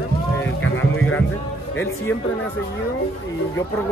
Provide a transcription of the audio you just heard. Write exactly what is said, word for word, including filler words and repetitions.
El canal muy grande. Él siempre me ha seguido y yo por